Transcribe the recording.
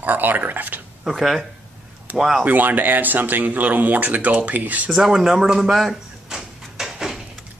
Are autographed. Okay. Wow. We wanted to add something a little more to the gold piece. Is that one numbered on the back?